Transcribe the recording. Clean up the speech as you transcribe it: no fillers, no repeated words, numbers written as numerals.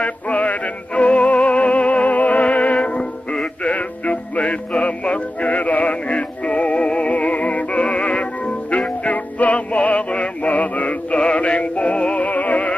Pride and joy, who dares to place a musket on his shoulder to shoot some other mother's darling boy?